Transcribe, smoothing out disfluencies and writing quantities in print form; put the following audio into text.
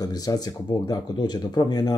Administraciji, ako Bog da, ako dođe do promjena.